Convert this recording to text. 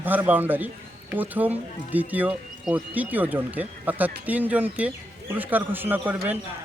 Over boundary প্রথম, দ্বিতীয় ও তৃতীয় জনকে, অর্থাৎ তিনজনকে পুরস্কার ঘোষণা করবেন।